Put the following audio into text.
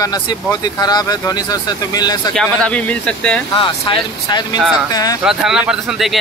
नसीब बहुत ही खराब है, धोनी सर से तो मिल नहीं सकते। क्या पता अभी मिल सकते हैं। हाँ, शायद मिल सकते हैं। थोड़ा धरना प्रदर्शन देंगे।